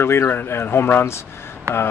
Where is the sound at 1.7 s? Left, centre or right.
Right.